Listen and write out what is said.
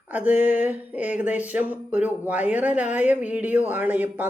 അത് ഏകദേശം ഒരു വൈറലായ വീഡിയോ ആണ്. ഈ